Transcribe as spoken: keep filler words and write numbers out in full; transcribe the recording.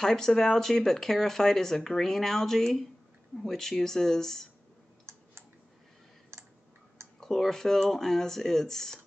Types of algae, but charophyte is a green algae, which uses chlorophyll as its